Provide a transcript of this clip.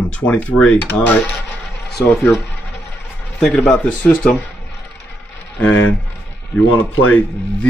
23. All right. So if you're thinking about this system and you want to play